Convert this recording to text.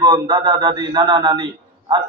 বোন, দাদা দাদি, নানা নানি।